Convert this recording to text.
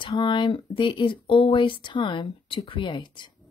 There is always time to create.